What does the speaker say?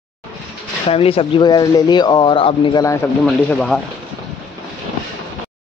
Family सब्जी वगैरह ले ली और अब निकल आए सब्जी मंडी से बाहर।